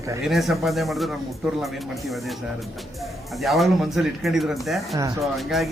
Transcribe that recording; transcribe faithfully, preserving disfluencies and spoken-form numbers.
ಏನೇ ಸಂಪಾದನೆ ಮಾಡಿದ್ರು ನಮ್ಮ ಹುಟ್ಟೂರಲ್ಲಿ ನಾವೇನ್ ಮಾಡ್ತೀವಿ ಅದೇ ಸರ್ ಅಂತ. ಅದು ಯಾವಾಗಲೂ ಮನ್ಸಲ್ಲಿ ಇಟ್ಕೊಂಡಿದ್ರಂತೆ. ಸೊ ಹಂಗಾಗಿ.